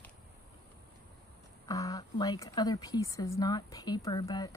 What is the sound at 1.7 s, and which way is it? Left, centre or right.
Speech, centre.